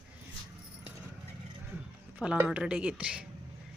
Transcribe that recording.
ಪಲಾವ್ ನೋಡ್ರಿ ರೆಡಿ ಆಗೈತ್ರಿ.